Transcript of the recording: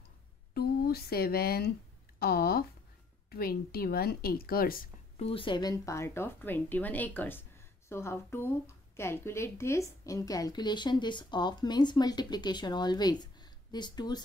2/7 of 21 acres. 2/7 part of 21 acres. So how to calculate this? In calculation, this of means multiplication always. This 2